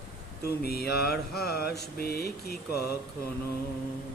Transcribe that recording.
তুমি আর হাসবে কি কখনো?